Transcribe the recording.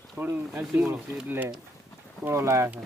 થોડું છે એટલે કોળો લાયા છે.